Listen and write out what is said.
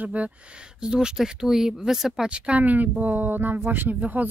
Żeby wzdłuż tych tui wysypać kamień, bo nam właśnie wychodzą.